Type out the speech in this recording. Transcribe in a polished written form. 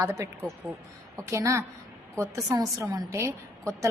పెట్టుకోకు, ఓకేనా? కొత్త సంవత్సరం అంటే కొత్త.